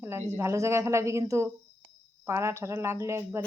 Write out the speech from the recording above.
ফেলাবি, ভালো জায়গায় ফেলাবি কিন্তু, পাড়া ঠাড়া লাগলে একবারে।